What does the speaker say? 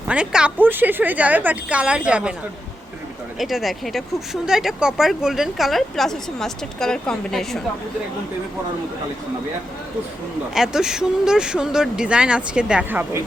মানে কাপড় শেষ হয়ে যাবে, বাট কালার যাবে না। এটা দেখেন, এটা খুব সুন্দর, এটা copper golden colour plus হচ্ছে mustard colour combination. আপনাদের একদম প্রেমে পড়ার মতো কালেকশন হবে, এত সুন্দর। এত সুন্দর সুন্দর ডিজাইন আজকে দেখাবো।